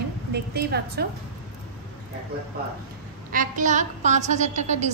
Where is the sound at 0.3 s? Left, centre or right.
Right.